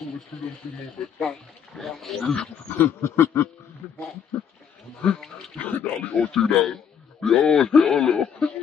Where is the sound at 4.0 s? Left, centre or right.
Left.